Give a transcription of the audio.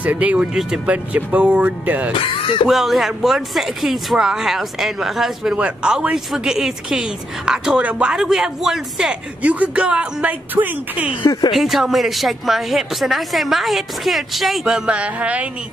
So they were just a bunch of bored ducks. We only had one set of keys for our house, and my husband would always forget his keys. I told him, why do we have one set? You could go out and make twin keys. He told me to shake my hips, and I said, my hips can't shake, but my hiney